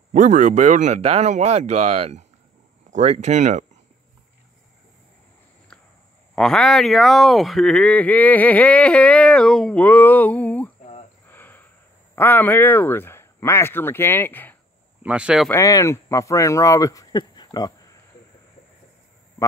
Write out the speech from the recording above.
We're rebuilding a Dyna Wide Glide. Great tune-up. Oh, howdy, y'all. Whoa. I'm here with Master Mechanic, myself, and my friend Robbie. No. My